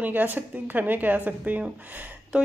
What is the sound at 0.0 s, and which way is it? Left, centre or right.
Speech, right.